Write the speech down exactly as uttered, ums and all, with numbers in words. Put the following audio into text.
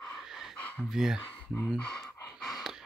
Wie.